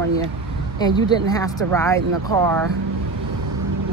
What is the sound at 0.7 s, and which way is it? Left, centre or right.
Speech, centre.